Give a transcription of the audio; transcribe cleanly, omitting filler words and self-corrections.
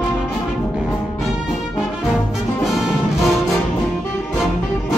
(no speech)